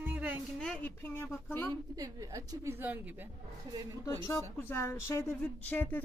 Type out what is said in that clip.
Rengine, ipine bakalım. Benimki de bir açık vizon gibi. Kremin Bu da koyusu. çok güzel. Şeyde.